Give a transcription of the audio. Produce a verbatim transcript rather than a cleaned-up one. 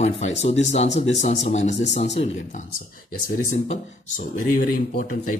Point five. So this answer, this answer minus this answer, you will get the answer. Yes, very simple. So very, very important type.